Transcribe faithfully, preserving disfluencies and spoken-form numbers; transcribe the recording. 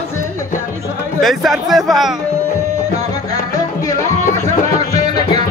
Ndeysaan C F A.